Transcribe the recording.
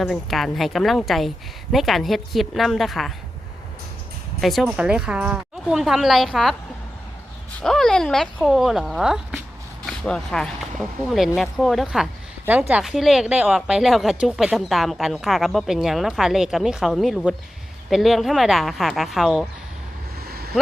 เป็นการให้กำลังใจในการเฮ็ดคลิปนำเด้อค่ะ ไปชมกันเลยค่ะน้องภูมิทำอะไรครับ โอ้เล่นแมคโครเหรอ ว่าค่ะน้องภูมิเล่นแมคโครเด้อค่ะ หลังจากที่เลขได้ออกไปแล้วก็จุกไปตามๆกันค่ะก็บ่เป็นหยังเนาะคะเลขก็มีเขามีหลุดเป็นเรื่องธรรมดาค่ะกับเขา